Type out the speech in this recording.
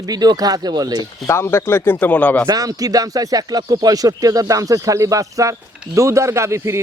Video কাকে বলে? দাম দেখলে কিনতে মনে হবে আজকে। দাম কি দাম চাইছে? 1,65,000 দাম চাইছে, খালি বাচ্চার দুধ আর গাবি ফ্রি।